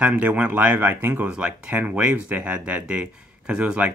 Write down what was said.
Time they went live, I think it was like 10 waves they had that day, because it was like